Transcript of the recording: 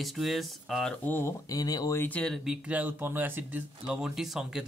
H2S আর O NaOH এর বিক্রিয়ায় উৎপন্ন অ্যাসিড লবণটির সংকেত।